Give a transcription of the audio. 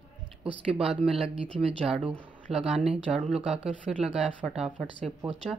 उसके बाद में लगी थी मैं झाड़ू लगाने, झाड़ू लगाकर फिर लगाया फटाफट से पोछा।